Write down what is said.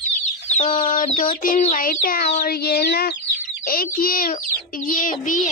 और 2-3 वाइट है और ये ना एक ये भी है।